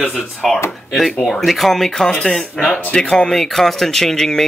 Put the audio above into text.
Because it's hard. It's boring. They call me constant. They call me constant changing.